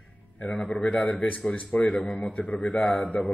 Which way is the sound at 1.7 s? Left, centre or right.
Left.